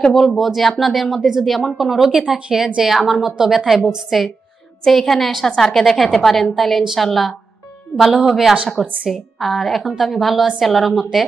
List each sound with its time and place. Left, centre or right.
0.1 s speech: centre
2.3 s speech: right
2.8 s speech: centre